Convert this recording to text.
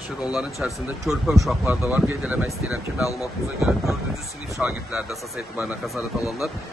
Onların içərisində körpə uşaqlar da var. Qeyd eləmək istəyirəm ki, məlumatımıza görə 4-cü sinif şagirdləri də əsas etibarla xəsarət alanlar.